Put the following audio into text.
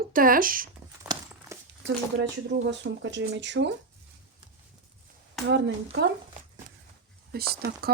Теж. Це вже, до речі, друга сумка Jimmy Choo. Гарненька. Ось така.